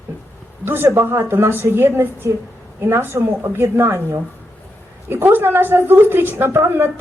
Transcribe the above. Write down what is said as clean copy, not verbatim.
Дуже багато нашої єдності і нашому об'єднанню. І кожна наша зустріч направлена.